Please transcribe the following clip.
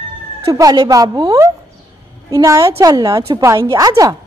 छुपा ले बाबू। इनाया चलना छुपाएंगे, आजा।